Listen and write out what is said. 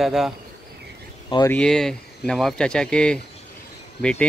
दादा और ये नवाब चाचा के बेटे।